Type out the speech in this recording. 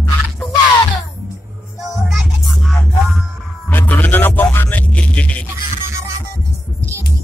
Dolanan apa maneh iki?